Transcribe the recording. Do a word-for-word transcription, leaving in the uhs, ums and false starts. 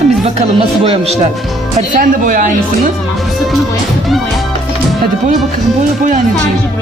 Biz bakalım nasıl boyamışlar. Hadi sen de boya aynısını. Sapını boya, sapını boya. Hadi boya bakalım, boya boya anneciğim.